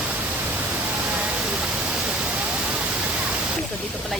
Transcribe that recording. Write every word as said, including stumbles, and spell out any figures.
So dito pala.